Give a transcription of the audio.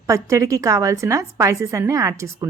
పచ్చడికి కావాల్సిన స్పైసెస్ అన్నీ యాడ్ చేసుకుంటాం.